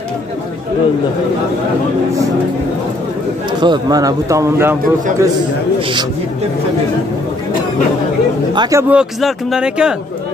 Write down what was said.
Bo'ldi. Xo'p, mana bu tomonda ham ho'kiz. Aka, bu ho'kizlar kimdan ekan?